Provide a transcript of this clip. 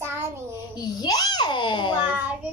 Sunny. Yes! Water.